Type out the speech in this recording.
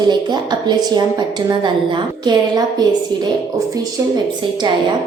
ലേക്ക് apply ചെയ്യാൻ പറ്റുന്നതല്ല. Kerala PSCയുടെ official വെബ്സൈറ്റായ